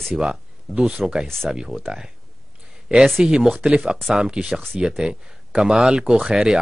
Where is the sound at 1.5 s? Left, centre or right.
Centre.